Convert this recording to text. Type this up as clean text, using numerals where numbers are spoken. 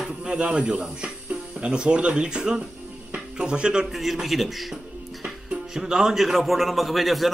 Tutmaya devam ediyorlarmış. Yani Ford'a 1310, Tofaş'a 422 demiş. Şimdi daha önceki raporlarına bakıp hedeflerine